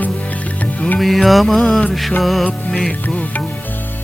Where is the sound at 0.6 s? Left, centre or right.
Left.